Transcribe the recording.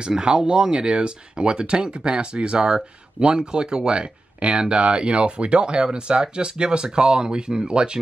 And how long it is and what the tank capacities are, one click away. And, you know, if we don't have it in stock, just give us a call and we can let you